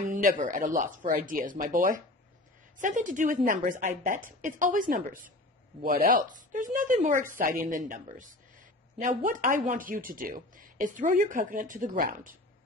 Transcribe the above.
Never at a loss for ideas, my boy. Something to do with numbers, I bet. It's always numbers. What else? There's nothing more exciting than numbers. Now, what I want you to do is throw your coconut to the ground.